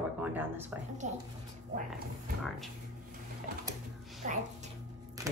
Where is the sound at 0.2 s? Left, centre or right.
Centre.